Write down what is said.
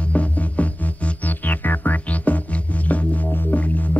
(no speech)